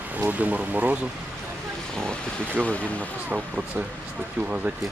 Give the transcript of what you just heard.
Володимиру Морозу. От, після чого він написав про це статтю в газеті.